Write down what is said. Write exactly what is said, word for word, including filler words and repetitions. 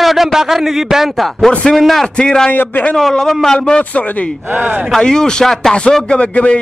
Oo dhan baa qarnigii beenta. War siminaar tiiraanya bixin oo laba maalmood socday ayuu Shaatax soo gebagabeeyey.